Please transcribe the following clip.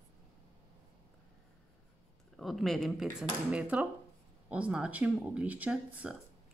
Odmerim 5 centimetrov, označim oglišče C.